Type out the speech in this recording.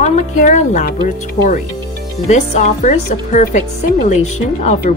Pharmacare Laboratory. This offers a perfect simulation of a